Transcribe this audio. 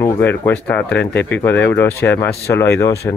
Uber cuesta 30 y pico de euros y además solo hay dos en